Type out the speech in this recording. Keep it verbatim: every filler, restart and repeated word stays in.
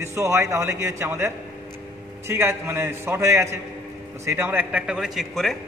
Show হয় তাহলে কি হচ্ছে আমাদের ঠিক আছে, মানে শর্ট হয়ে গেছে। তো সেটা আমরা একটা একটা করে চেক করে।